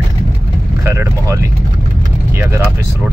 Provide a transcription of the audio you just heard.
खरड़ मोहाली, कि अगर आप इस रोड।